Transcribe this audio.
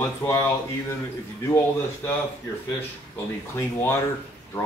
Once in a while, even if you do all this stuff, your fish will need clean water.